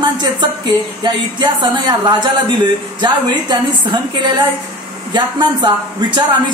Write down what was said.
चटके या इतिहासानं या राजाला दिले, ज्यावेळी त्यांनी सहन केलेल्या यातनांचा विचार आम्ही.